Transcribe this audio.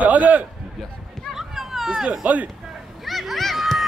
Hadi. Hızlı hadi.